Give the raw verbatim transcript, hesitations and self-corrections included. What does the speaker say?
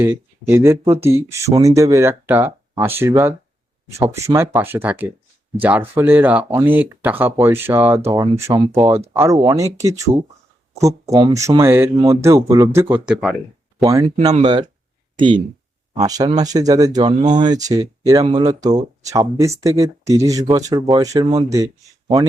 এদের প্রতি শনিদেবের একটা আশীর্বাদ সবসময় পাশে থাকে, যার ফলে এরা অনেক টাকা পয়সা, ধন সম্পদ আরও অনেক কিছু খুব কম সময়ের মধ্যে উপলব্ধি করতে পারে। পয়েন্ট নাম্বার তিন, আষাঢ় মাসে যাদের জন্ম হয়েছে এরা মূলত ছাব্বিশ থেকে তিরিশ বছর বয়সের মধ্যে অনেক।